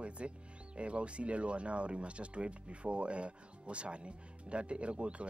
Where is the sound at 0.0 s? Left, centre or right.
Right.